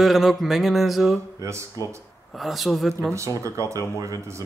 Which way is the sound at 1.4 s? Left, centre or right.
Right.